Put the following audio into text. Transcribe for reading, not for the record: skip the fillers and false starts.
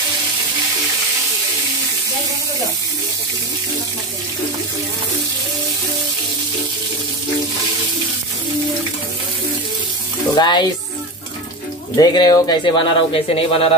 तो गाइस देख रहे हो कैसे बना रहा हूँ, कैसे नहीं बना रहा।